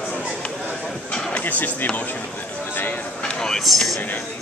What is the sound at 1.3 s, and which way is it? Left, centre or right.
Speech, left.